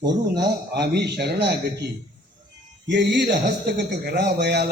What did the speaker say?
करू ना आम्ही शरणागती, येईल हस्तगत करावयाला.